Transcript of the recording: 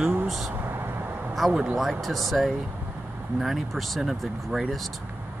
I would like to say 90% of the greatest